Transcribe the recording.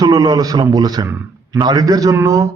সাল্লাল্লাহু আলাইহি সাল্লাম বলেছেন, নারীদের জন্য।